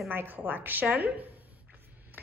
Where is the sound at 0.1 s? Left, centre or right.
Right.